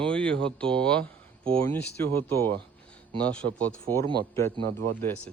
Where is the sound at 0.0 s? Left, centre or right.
Centre.